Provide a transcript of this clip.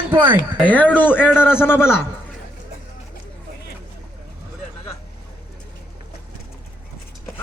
Point 2-2 ಸಮಬಲ.